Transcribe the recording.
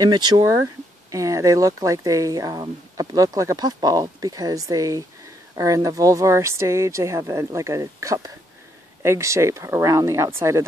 Immature, and they look like a puffball because they are in the volvar stage. They have like a cup egg shape around the outside of